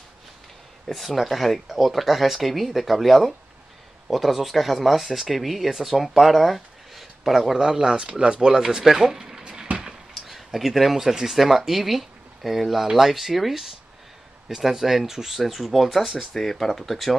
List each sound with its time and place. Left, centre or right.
0.8 s speech: centre
7.5 s speech: centre
9.4 s a sound: centre
10.1 s speech: centre